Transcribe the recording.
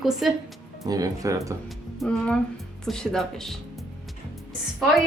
Kusy? Nie wiem, która to. No, co się dowiesz. Swoje.